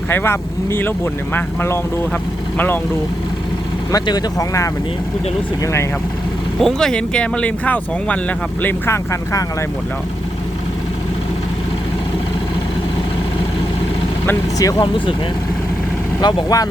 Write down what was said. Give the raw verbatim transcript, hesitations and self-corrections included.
ใครว่ามีแล้วบ่นเนี่ยมา มาลองดูครับ มาลองดู มาเจอเจ้าของนาแบบนี้ คุณจะรู้สึกยังไงครับ ผมก็เห็นแกมาเลมข้าวสองวันแล้วครับ เลมข้างคันข้างอะไรหมดแล้ว มันเสียความรู้สึกนะ เราบอกว่า